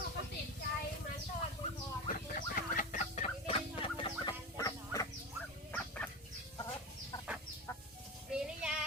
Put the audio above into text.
ก็ติดใจมันทอดมือทอดมือค่ะ นี่ไม่ได้ทอดทอดกันจ้ะ มีหรือยัง